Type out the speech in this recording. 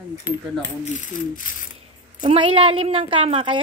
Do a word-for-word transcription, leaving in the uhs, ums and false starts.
Punta na ako dito. Yung mailalim ng kama, kaya.